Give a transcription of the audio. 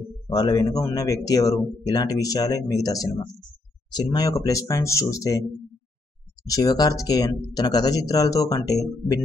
వాళ్ళ వెనుక ఉన్న వ్యక్తి ఎవరు? ఇలాంటి విషయాలే మిగతా సినిమా. సినిమా యొక్క ప్లస్ పాయింట్స్ చూస్తే శివకార్తికేయన్ తన గత చిత్రాలతో కంటే భిన్న.